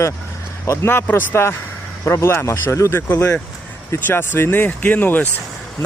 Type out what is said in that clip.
Одна проста проблема, що люди, коли під час війни кинулись.